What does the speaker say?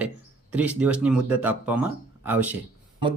30 દિવસની મુદત આપવામાં આવશે.